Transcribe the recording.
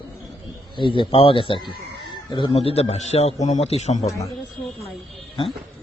এই যে পাওয়া গেছে আর কি। এটা তো নদীতে ভাসিয়া কোনো মতেই সম্ভব না। হ্যাঁ।